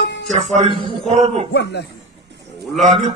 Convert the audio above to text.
Cɛfarin dugu kɔrɔ don. O la ni.